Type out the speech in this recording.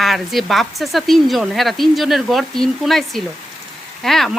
আর যে বাপ চাচা তিনজন, হ্যাঁ, তিনজনের ঘর তিন কোনায় ছিল। হ্যাঁ।